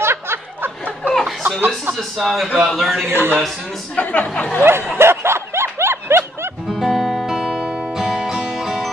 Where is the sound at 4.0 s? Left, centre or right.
Left.